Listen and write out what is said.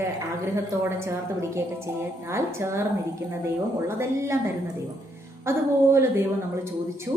ആഗ്രഹത്തോടെ ചേർത്ത് പിടിക്കുകയൊക്കെ ചെയ്താൽ ചേർന്നിരിക്കുന്ന ദൈവം, ഉള്ളതെല്ലാം തരുന്ന ദൈവം. അതുപോലെ ദൈവം നമ്മൾ ചോദിച്ചു.